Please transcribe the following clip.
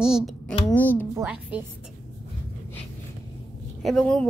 I need breakfast. Hey, Balloon.